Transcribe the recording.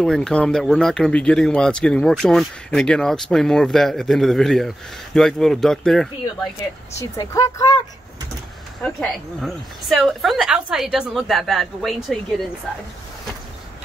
Income that we're not going to be getting while it's getting worked on. And again, I'll explain more of that at the end of the video. You like the little duck there? You would like it. She'd say, quack, quack. Okay. So from the outside, it doesn't look that bad, but wait until you get inside.